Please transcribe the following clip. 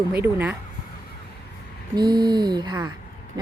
มให้ดูนะ นี่ค่ะ